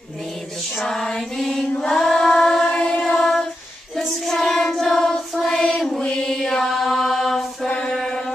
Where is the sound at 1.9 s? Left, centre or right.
Centre.